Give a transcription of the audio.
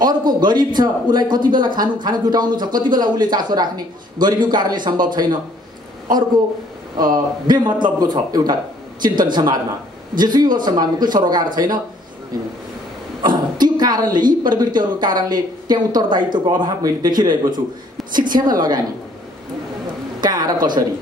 अर्को गरिब छ, उसलाई कति बेला खानु जुटाउनु छ, कति बेला उसले चासो राख्ने, गरिबीको कारणले सम्भव छैन। अर्को बेमतलबको छ एउटा चिन्तन समाजमा, जेसुकै होस् समाजमा कोही सरोकार छैन। त्यो कारणले, यी प्रवृत्तिहरूको कारणले त्यहाँ उत्तरदायित्वको अभाव मैले देखिरहेको छु। शिक्षामा लगानी कहाँ र कसरी?